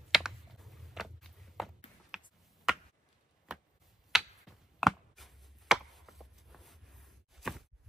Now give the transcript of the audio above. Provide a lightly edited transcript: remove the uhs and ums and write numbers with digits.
(no speech)